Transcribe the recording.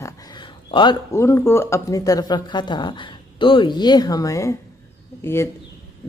और उनको अपनी तरफ रखा था। तो ये हमें ये।